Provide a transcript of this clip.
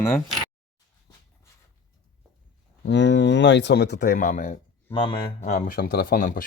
No i co my tutaj mamy? Mamy, a musiałem telefonem.